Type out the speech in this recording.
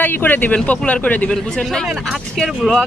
করে দিবেন, পপুলার করে দিবেন, বুঝেন না? আজকের ব্লগ।